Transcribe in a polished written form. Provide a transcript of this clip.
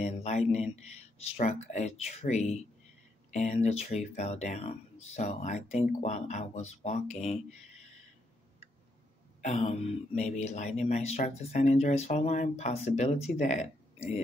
Lightning struck a tree and the tree fell down. So I think while I was walking, maybe lightning might strike the San Andreas fault line. Possibility that.